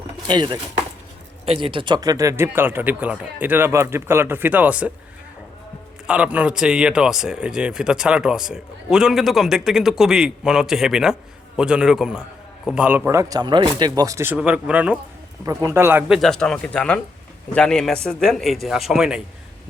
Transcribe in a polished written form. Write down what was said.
এই যে দেখেন, এই যে এটা চকলেটের ডিপ কালারটা, এটার আবার ডিপ কালারটার ফিতাও আছে, আর আপনার হচ্ছে ইয়েটাও আছে, এই যে ফিতা ছাড়াটাও আছে। ওজন কিন্তু কম, দেখতে কিন্তু খুবই মনে হচ্ছে হেভি না, ওজন এরকম না। খুব ভালো প্রোডাক্ট, চামড়ার intact box tissue paper বানানো। আপনার কোনটা লাগবে জাস্ট আমাকে জানান, জানিয়ে মেসেজ দেন। এই যে আর সময় নাই।